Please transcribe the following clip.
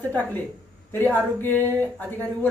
टाकले तरी आरोग्य अधिकारी.